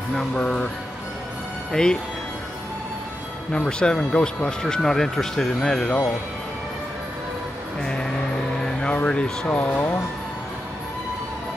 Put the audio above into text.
Number 8. Number 7, Ghostbusters. Not interested in that at all. And I already saw.